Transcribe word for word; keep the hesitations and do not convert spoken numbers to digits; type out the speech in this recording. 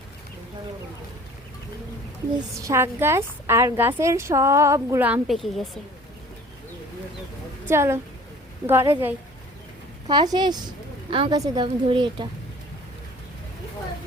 শাক গাছ আর গাছের সবগুলো আম পেকে গেছে। চলো ঘরে যাই। খাওয়া শেষ? আমার কাছে দাও, আমি ধরি এটা।